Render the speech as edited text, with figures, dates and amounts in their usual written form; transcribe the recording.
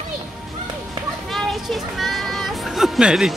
Merry Christmas. Merry.